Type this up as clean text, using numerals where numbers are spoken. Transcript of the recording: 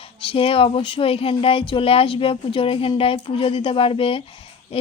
সে অবশ্য এখানটায় চলে আসবে, পুজোর এখানটায় পুজো দিতে পারবে।